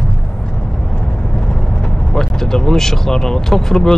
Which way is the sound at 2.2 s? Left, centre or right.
Centre.